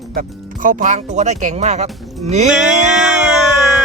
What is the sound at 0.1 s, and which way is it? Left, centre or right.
Speech, right.